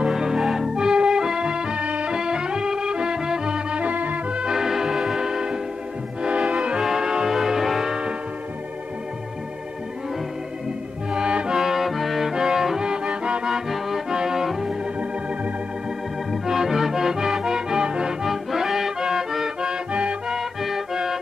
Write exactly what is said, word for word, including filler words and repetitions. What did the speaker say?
(no speech)